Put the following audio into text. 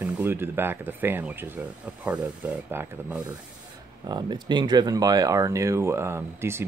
Been glued to the back of the fan, which is a part of the back of the motor. It's being driven by our new DC.